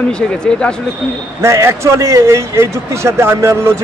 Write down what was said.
মিশে গেছে, এটা আসলে কি? না, অ্যাকচুয়ালি এই যুক্তির সাথে আমার লজিক।